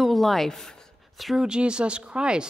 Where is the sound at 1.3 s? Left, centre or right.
Centre.